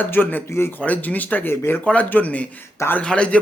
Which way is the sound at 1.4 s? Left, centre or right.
Left.